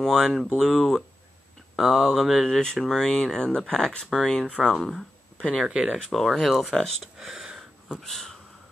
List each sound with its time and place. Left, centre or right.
0.0 s speech: centre
1.8 s speech: centre
5.7 s speech: centre
6.0 s speech: centre
7.2 s a sound: centre
8.0 s speech: centre